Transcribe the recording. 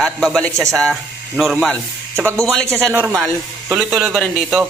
At babalik siya sa normal. So pag bumalik siya sa normal, tuloy-tuloy pa rin dito.